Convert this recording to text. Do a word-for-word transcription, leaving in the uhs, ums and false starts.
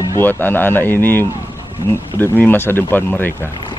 Buat anak-anak ini demi masa depan mereka.